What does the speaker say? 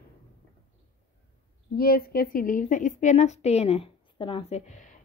ये इसके स्लीव्स हैं, इस पर ना स्टेन है इस तरह से।